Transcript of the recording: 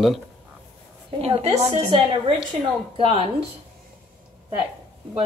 Now this is an original Gund that was.